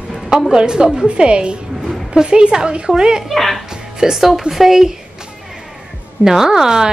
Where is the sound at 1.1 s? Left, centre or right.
Right.